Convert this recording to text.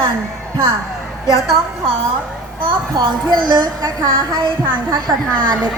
ค่ะ เดี๋ยวต้องขอมอบของที่ระลึกนะคะ ให้ทางท่านประธานใน